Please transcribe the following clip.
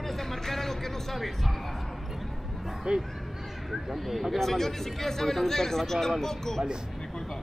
A marcar algo que no sabes. Hey. El señor ni siquiera sabe las reglas y tú tampoco. Vale. Disculpa.